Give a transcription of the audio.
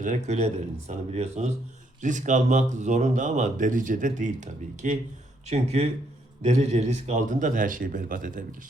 Köle eder insanı biliyorsunuz. Risk almak zorunda ama delice de değil tabii ki. Çünkü delice risk aldığında da her şeyi berbat edebilir.